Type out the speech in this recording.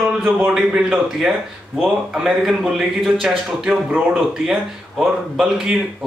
जो body build होती है वो अमेरिकन बुली की जो चेस्ट होती है वो ब्रॉड होती है और बल्कि।